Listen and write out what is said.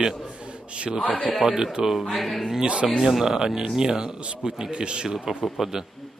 Шрилы Прабхупады, то, несомненно, они не спутники Шрилы Прабхупады.